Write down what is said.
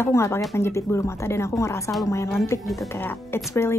Aku nggak pakai penjepit bulu mata dan aku ngerasa lumayan lentik gitu, kayak it's really